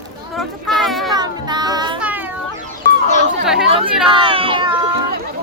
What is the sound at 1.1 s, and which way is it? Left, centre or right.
Child singing, centre.